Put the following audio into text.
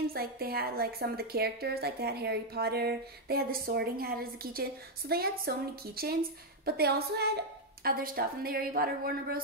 Like they had like some of the characters, like they had Harry Potter, they had the Sorting Hat as a keychain. So they had so many keychains, but they also had other stuff in the Harry Potter Warner Bros.